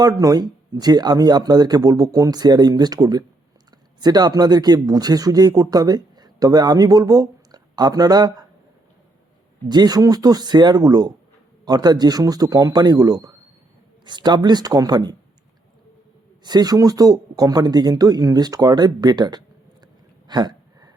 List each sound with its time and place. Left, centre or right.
0.0 s speech: centre
9.6 s speech: centre
16.4 s speech: centre
20.2 s a sound: centre